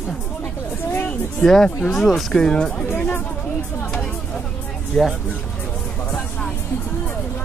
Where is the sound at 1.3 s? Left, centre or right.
Centre.